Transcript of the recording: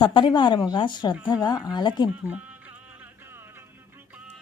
సపరివారముగా శ్రద్ధగా ఆలకింపుము.